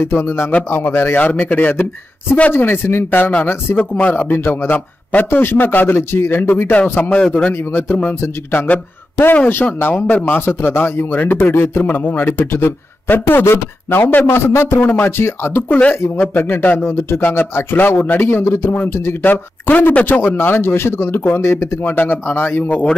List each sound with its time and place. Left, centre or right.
0.0 s a man's voice: left
1.1 s a man's voice: left
3.7 s a man's voice: left
6.7 s a man's voice: left
7.7 s a man's voice: left
9.9 s a man's voice: left
15.7 s a man's voice: left
18.2 s a man's voice: left
21.4 s a man's voice: left